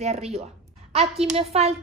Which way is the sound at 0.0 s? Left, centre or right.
Centre.